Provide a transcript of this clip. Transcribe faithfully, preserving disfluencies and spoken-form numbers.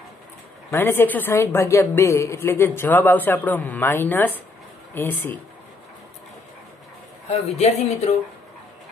Minus એકસો સાહીઠ ભાગ્યા બે એટલે કે જવાબ આવશે આપણો માઇનસ એસી. હવે વિદ્યાર્થી મિત્રો.